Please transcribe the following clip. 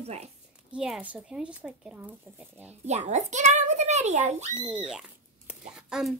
Yeah, so can we just like get on with the video? Yeah, let's get on with the video. Yeah.